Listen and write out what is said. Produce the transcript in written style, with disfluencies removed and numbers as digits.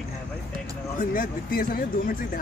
मैं तेरे से 2 मिनट से।